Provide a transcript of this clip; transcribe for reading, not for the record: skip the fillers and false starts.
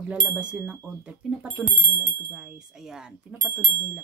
Maglalabas sila ng order. Pinapatunog nila ito, guys. Ayan, pinapatunog nila.